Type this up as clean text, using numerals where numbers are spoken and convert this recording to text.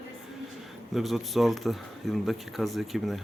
1936 yılındaki kazı ekibine.